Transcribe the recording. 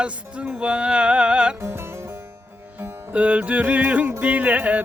Kastın var. Öldürün bile.